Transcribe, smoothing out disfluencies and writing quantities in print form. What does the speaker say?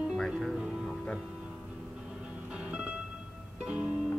Bài thơ của Ngọc Tinh.